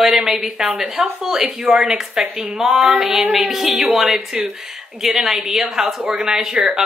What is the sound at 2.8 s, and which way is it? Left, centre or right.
A woman's voice, centre.